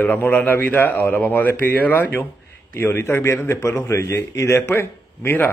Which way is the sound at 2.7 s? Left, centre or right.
Left.